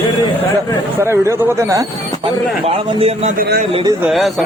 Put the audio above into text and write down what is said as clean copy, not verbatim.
ಸರ, video ತಗೋತೇನ. ಭಾಳ ಮಂದಿ ಏನಂತಾರ ಲೇಡೀಸ್.